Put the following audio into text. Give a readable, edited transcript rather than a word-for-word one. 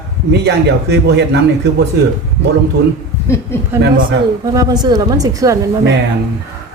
มีอย่างเดียวคือบ่เฮ็ดนำนี่คือบ่ซื้อบ่ลงทุน เพิ่นบ่ซื้อเพิ่นว่าเพิ่นซื้อแล้วมันสิเคลื่อนแม่นบ่แม่ แม่น